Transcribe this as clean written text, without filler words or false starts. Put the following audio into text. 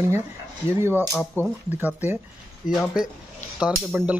है, ये भी आपको हम दिखाते हैं। यहाँ पे तार के बंडल।